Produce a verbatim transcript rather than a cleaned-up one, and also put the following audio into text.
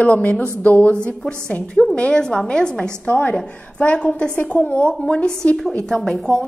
Pelo menos doze por cento. E o mesmo, a mesma história vai acontecer com o município e também com a